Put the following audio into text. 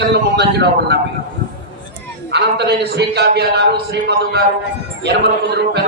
ముందంజలో ఉన్నవి. అనంతనేని శ్రీకావ్య గారు, శ్రీమధు గారు, యనమల కుదురు.